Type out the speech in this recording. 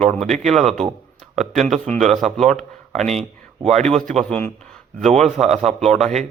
प्लॉटमध्ये केला जातो. अत्यंत सुंदर असा प्लॉट आणि वाडी वस्तीपासून जवळ असा प्लॉट आहे.